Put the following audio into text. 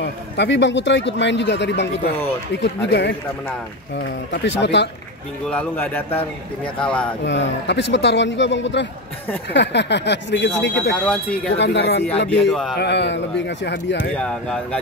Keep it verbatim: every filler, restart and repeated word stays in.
Tapi Bang Putra ikut main juga tadi Bang Putra. Ikut, ikut juga ya. Kita menang. Uh, tapi sementara minggu lalu nggak datang, timnya kalah. Gitu. Uh, tapi sempat taruhan juga Bang Putra. Sedikit-sedikit. Bukan taruhan sih, kayak lebih bukan taruhan, lebih ngasih hadiah doang, hadiah uh, lebih ngasih hadiah ya. Iya, nggak nggak.